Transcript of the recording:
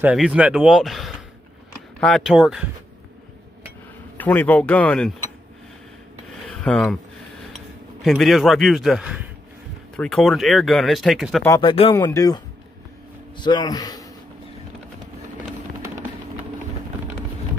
So I'm using that DeWalt high torque 20 volt gun, and in videos where I've used the 3/4 inch air gun, and it's taking stuff off that gun wouldn't do. So.